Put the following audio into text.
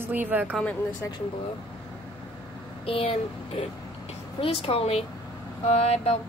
Leave a comment in the section below. And for this colony, I about